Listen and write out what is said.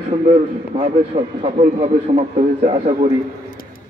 সুন্দরভাবে সফলভাবে সমাপ্ত হয়েছে। আশা করি।